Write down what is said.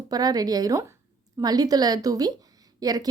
சூப்பராக ரெடி ஆயிரும். மல்லித்தழை தூவி இறக்கி.